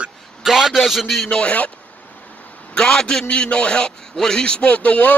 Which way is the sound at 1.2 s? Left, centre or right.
Left.